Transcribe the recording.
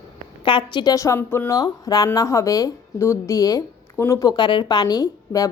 কাচ্চিটা সম্পূর্ণ রান্না হবে দুধ দিয়ে, কোনো প্রকারের পানি।